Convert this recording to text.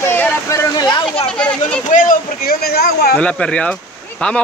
Pero en el agua, pero yo no puedo porque yo me da agua. No la ha perreado. Vamos.